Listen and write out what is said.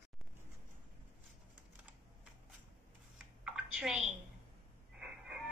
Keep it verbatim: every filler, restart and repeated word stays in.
Train.